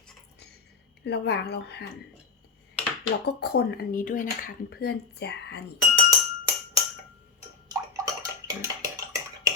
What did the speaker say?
ระหว่างเราหั่น เราก็คนอันนี้ด้วยนะคะเพื่อนๆจ๋านี่